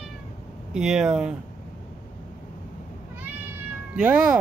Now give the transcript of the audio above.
Yeah. Yeah.